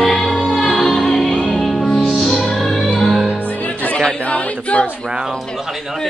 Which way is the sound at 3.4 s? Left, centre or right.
Left.